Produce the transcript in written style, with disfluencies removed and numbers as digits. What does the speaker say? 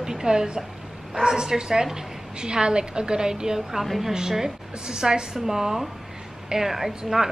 Because my sister said she had like a good idea of cropping her shirt. It's a size small, and I do not